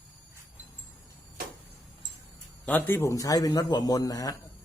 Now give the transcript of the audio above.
น็อตที่ผมใช้เป็นน็อตหัวมนนะฮะ